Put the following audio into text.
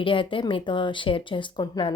Video అయితే మీతో share చేసుకుంటున్నాను.